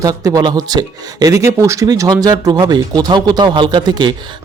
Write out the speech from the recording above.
থাকতে বলা হচ্ছে। এদিকে পশ্চিমী ঝঞ্ঝার প্রভাবে কোথাও কোথাও হালকা থেকে